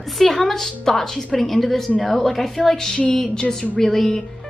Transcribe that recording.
See how much thought she's putting into this note? Like, I feel like she just really